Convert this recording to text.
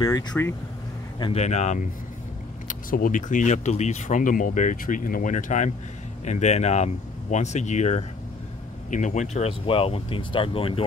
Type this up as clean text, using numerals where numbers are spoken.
Tree, and then so we'll be cleaning up the leaves from the mulberry tree in the wintertime, and then once a year in the winter as well, when things start going dormant.